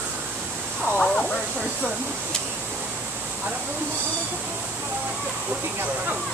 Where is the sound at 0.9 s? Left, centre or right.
Centre.